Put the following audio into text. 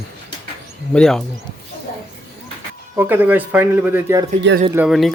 મજા આવે. ઓકે, તો ગાઈસ, ફાઇનલી બધા તૈયાર થઈ ગયા છે એટલે હવે.